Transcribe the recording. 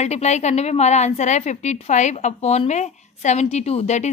Multiply करने में हमारा आंसर है 55 अपॉन में 72, that is.